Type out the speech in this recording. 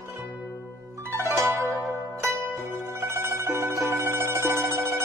(no speech)